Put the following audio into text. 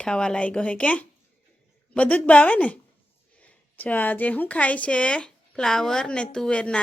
ખાવા લાગ્યો હે કે બધું જ ભાવે ને. જો આજે શું ખાય છે? ફ્લાવર ને તુવેરના.